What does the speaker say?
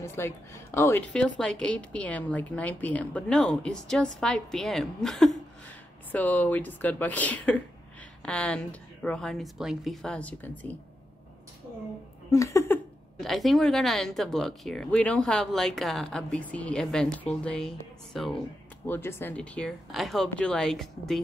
It's like, oh, it feels like 8 p.m., like 9 p.m. But no, it's just 5 p.m. So we just got back here and Rohaan is playing FIFA, as you can see. Hello. I think we're gonna end the vlog here. We don't have like a busy, eventful day, so we'll just end it here. I hope you liked this.